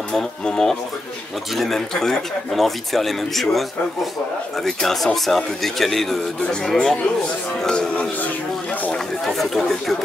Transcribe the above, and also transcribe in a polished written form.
Moment, on dit les mêmes trucs, on a envie de faire les mêmes choses, avec un sens un peu décalé de l'humour. Il est en photo quelque part.